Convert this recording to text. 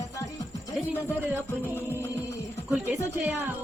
जैसी नजर अपनी, खुल के सोचे आओ।